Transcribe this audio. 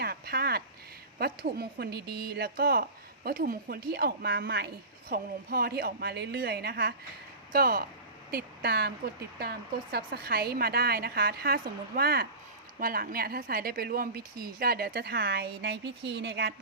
อยากพลาด วัตถุมงคลดีๆ แล้วก็วัตถุมงคลที่ออกมาใหม่ของหลวงพ่อที่ออกมาเรื่อยๆนะคะ ก็ติดตามกดติดตามกด Subscribe มาได้นะคะ ถ้าสมมุติว่า วันหลังเนี่ยถ้าทรายได้ไปร่วมพิธีก็เดี๋ยวจะถ่ายในพิธีในการ